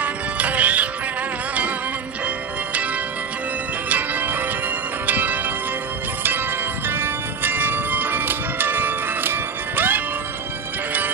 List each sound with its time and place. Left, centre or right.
0.0 s music: right
3.9 s music: right
5.0 s bell: right
6.9 s music: right